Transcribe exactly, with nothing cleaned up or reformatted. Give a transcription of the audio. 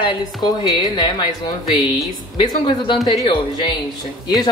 Ela escorrer, né, mais uma vez. Mesma coisa do anterior, gente. E eu já